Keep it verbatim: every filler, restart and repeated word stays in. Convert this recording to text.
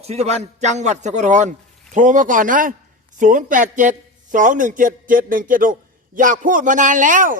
ศรีสุพรรณจังหวัดสกลนครโทรมาก่อนนะ ศูนย์ แปด เจ็ด สอง หนึ่ง เจ็ด เจ็ด หนึ่ง เจ็ด หก อยากพูดมานานแล้ว